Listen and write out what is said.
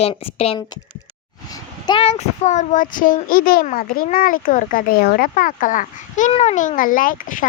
strength. Thanks for வாட்சிங். இதே மாதிரி நாளைக்கு ஒரு கதையோட பார்க்கலாம். இன்னும் நீங்கள் லைக்,